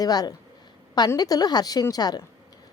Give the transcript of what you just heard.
చదివారు. పండితులు హర్షించారు.